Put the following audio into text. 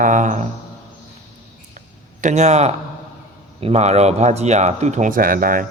တညမှာတော့ဘကြီးဟာသူ့ထုံးစံအတိုင်း။